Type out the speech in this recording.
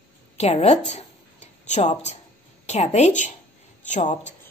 carrot, chopped cabbage, chopped